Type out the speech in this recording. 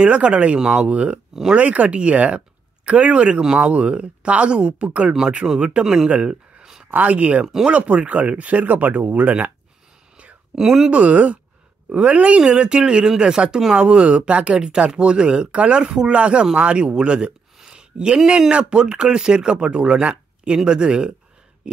நிலக்கடலை மாவு, முளை கட்டிய கேழ்வரகு மாவு, தாது உப்புக்கள் மற்றும் விட்டமின்கள் ஆகிய மூலப்பொருட்கள் சேர்க்கப்பட்டு உள்ளன. முன்பு வெள்ளை நிறத்தில் இருந்த சத்து மாவு பாக்கெட் தற்போது கலர்ஃபுல்லாக மாறி உள்ளது. என்னென்ன பொருட்கள் சேர்க்கப்பட்டுள்ளன என்பது.